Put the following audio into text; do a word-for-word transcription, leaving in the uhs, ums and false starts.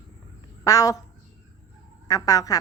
เป่า อ่ะเป่าค่ะ